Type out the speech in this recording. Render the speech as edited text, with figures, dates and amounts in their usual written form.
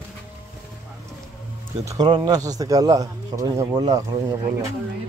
Και του χρόνου να είσαστε καλά. Χρόνια πολλά, χρόνια πολλά.